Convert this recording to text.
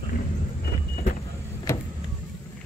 (no speech)